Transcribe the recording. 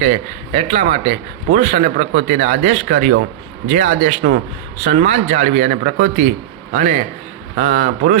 એટલા માટે પુરુષ અને પ્રકૃતિને આદેશ કર્યો, જે આદેશનું સન્માન જાળવી અને પ્રકૃતિ અને પુરુષ.